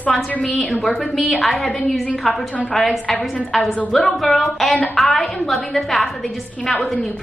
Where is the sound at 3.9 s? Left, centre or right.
Centre.